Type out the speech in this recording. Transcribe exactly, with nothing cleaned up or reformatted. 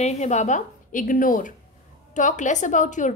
हैं बाबा, ignore, talk less about your।